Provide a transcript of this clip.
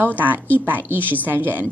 高达113人。